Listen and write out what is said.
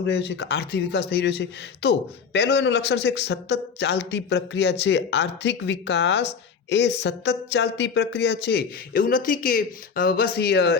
રહ્યો છે કે આર્થિક વિકાસ થઈ રહ્યો છે? તો પહેલું એનું લક્ષણ છે કે સતત ચાલતી પ્રક્રિયા છે. આર્થિક વિકાસ એ સતત ચાલતી પ્રક્રિયા છે. એવું નથી કે બસ.